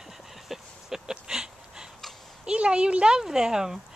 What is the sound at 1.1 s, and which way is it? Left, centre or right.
Dog, centre.